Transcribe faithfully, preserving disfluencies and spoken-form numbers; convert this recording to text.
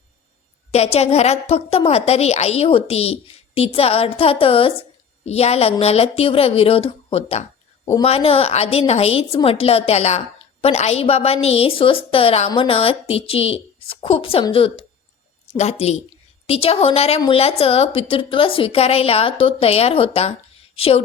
त्याच्या घरात फक्त म्हातारी आई होती. तिचा अर्थातच या लग्नाला तीव्र विरोध होता. उमानं आधी नाहीच म्हटलं त्याला, पण आईबाबांनी स्वस्त रामनं तिची खूप समजूत घातली. तिच्या होणाऱ्या मुलाचं पितृत्व स्वीकारायला तो तयार होता. शेवटी.